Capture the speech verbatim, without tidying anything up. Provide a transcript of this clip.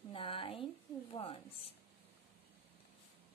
Nine ones.